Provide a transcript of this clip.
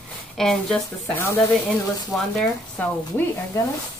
And just the sound of it, Endless Wonder. So we are gonna